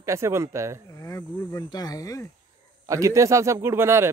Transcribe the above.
कैसे बनता है? हाँ, गुड़ बनता है। और कितने साल से आप गुड़ बना रहे हैं?